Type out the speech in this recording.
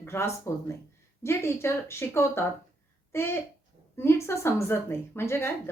Grasp होत नाही. जे टीचर शिकवतात ते नीटसं समजत नाही. म्हणजे काय?